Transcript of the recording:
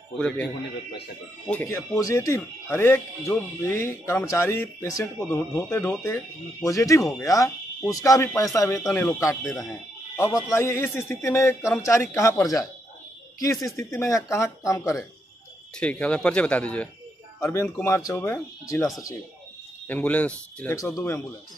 पूरे होने पर पैसा। पॉजिटिव हर एक जो भी कर्मचारी पेशेंट को ढोते ढोते पॉजिटिव हो गया, उसका भी पैसा वेतन ये लोग काट दे रहे हैं। अब बतलाइए इस स्थिति में कर्मचारी कहाँ पर जाए, किस स्थिति में यह कहाँ काम करे। ठीक है, अपना परिचय बता दीजिए। अरविंद कुमार चौबे, जिला सचिव, एम्बुलेंस 102 एम्बुलेंस।